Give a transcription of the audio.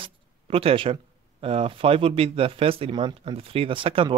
Rotation, 5 will be the first element and 3 the second one.